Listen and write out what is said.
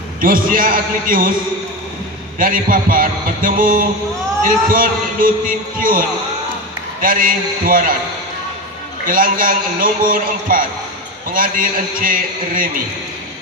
Josia Aglidius dari Papar bertemu Ilkon Lutin Kion dari Tuaran. Gelanggang nombor 4, pengadil Encik Remi.